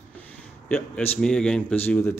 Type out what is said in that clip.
Yeah, that's me again, busy with the